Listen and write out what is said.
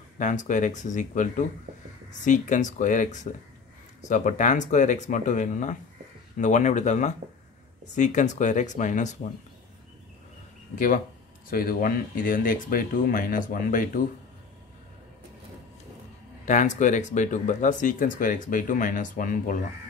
Tan square x is equal to secant square x. So அப்போ tan square x மட்டும் வேணும்னா இந்த 1 எப்படி தரலாம்? Secant square x minus 1. ஓகேவா? ஸோ இது 1, இது வந்து x by 2 minus 1 by 2 tan square x by 2 பதிலாக secant square x by 2 minus 1 போடலாம்.